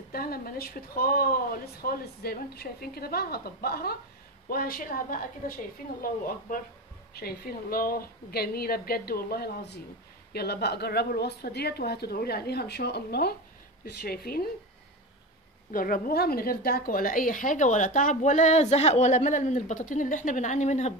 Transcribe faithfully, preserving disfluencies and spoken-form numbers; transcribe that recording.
سبتها لما نشفت خالص خالص زي ما أنتم شايفين كده بقى، هطبقها وهشيلها بقى كده. شايفين الله أكبر، شايفين الله جميلة بجد والله العظيم. يلا بقى جربوا الوصفة ديت وهتدعوا لي عليها ان شاء الله. مش شايفين؟ جربوها من غير دعك ولا اي حاجة ولا تعب ولا زهق ولا ملل من البطاطين اللي إحنا بنعاني منها.